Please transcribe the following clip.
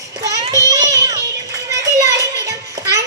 ചേർത്തിട്ടിടും.